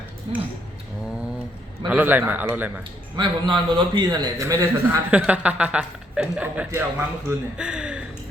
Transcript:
อืม อ๋อเอารถอะไรมา เอารถอะไรมา ไม่ผมนอนบนรถพี่นั่นแหละแต่ไม่ได้สตาร์ท ผมเอากุญแจออกมาเมื่อคืนเนี่ย